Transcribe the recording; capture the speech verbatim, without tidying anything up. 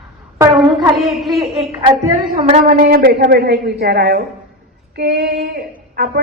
પણ હું ખાલી એટલી એક અત્યારે જ હમણાં મને અહીંયા બેઠા બેઠા એક વિચાર આવ્યો કે.